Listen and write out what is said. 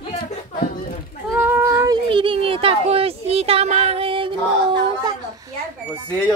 Ay, miren esta cosita más hermosa. Pues sí, yo.